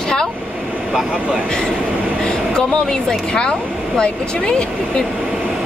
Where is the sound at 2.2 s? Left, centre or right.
Centre.